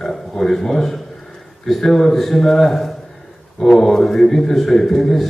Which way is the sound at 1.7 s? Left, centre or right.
Centre.